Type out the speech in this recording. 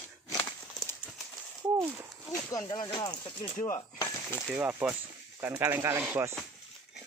Bukan jalan-jalan, skill dewa. Skill dewa, bos. Bukan kaleng-kaleng, bos.